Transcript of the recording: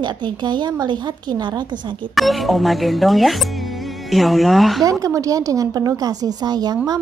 Nggak tega ya melihat Kinara kesakitan. Oma gendong ya. Ya Allah. Dan kemudian dengan penuh kasih sayang,